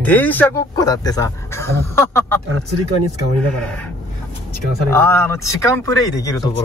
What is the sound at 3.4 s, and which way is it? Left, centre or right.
Speech, centre.